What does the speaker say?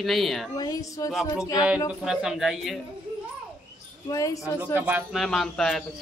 नहीं है। वही सोच तो आप लोग जो है इनको थोड़ा समझाइए, वही हम लोग का बात नहीं मानता है तो।